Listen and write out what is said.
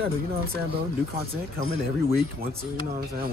You know what I'm saying, bro? New content coming every week. Once, you know what I'm saying?